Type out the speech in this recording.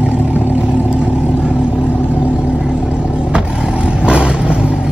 (no speech)